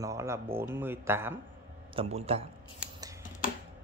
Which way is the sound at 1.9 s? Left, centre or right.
Right.